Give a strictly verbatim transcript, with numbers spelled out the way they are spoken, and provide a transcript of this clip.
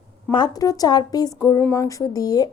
মাত্র চার পিস গরুর মাংস দিয়ে।